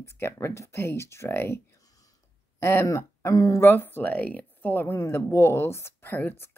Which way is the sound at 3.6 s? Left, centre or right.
Left.